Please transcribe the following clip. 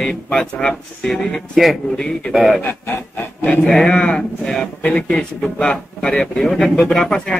Mazhab sendiri, Uli gitu ya. Dan saya memiliki sejumlah karya beliau dan beberapa saya